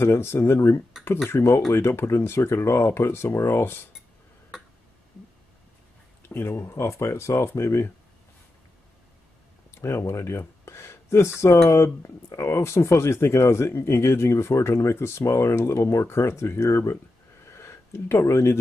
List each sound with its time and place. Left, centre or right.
0.0 s speech: left
6.2 s speech: left
9.8 s speech: left
16.9 s a sound: left
18.2 s speech: left